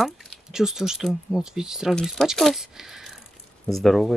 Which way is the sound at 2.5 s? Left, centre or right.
Centre.